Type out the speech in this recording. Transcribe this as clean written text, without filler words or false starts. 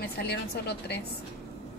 Me salieron solo 3.